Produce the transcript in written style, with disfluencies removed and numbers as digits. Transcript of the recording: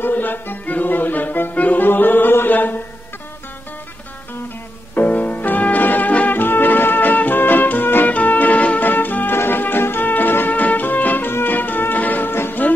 لولا لولا.